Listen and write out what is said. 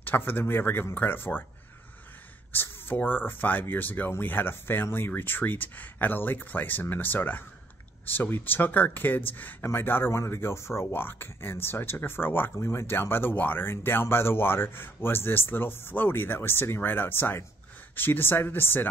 Tougher than we ever give them credit for. It was 4 or 5 years ago, and we had a family retreat at a lake place in Minnesota. So we took our kids, and my daughter wanted to go for a walk. And so I took her for a walk, and we went down by the water, and down by the water was this little floaty that was sitting right outside. She decided to sit